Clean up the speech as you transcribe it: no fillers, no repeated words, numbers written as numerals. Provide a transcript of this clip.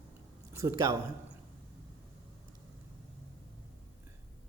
สูตรเก่าครับ